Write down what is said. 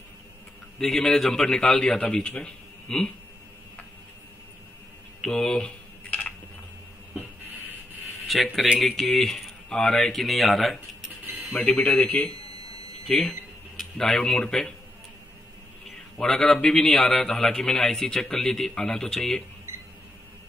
देखिए मैंने जंपर निकाल दिया था बीच में, तो चेक करेंगे कि आ रहा है कि नहीं आ रहा है। मल्टीमीटर देखिए, ठीक है, डायोड मोड पे। और अगर अभी भी नहीं आ रहा है तो हालांकि मैंने आईसी चेक कर ली थी, आना तो चाहिए।